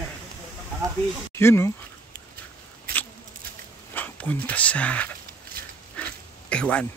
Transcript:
Yun oh. Punta sa ewan.